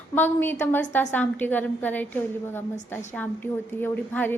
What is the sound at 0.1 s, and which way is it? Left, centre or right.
A woman's voice, centre.